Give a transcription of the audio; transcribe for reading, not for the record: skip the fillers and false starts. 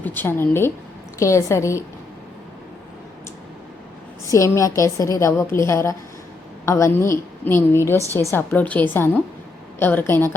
చూపించానండి. కేసరి, సేమియా కేసరి, రవ్వ పులిహోర అవన్నీ నేను వీడియోస్ చేసి అప్లోడ్ చేశాను. ఎవరికైనా.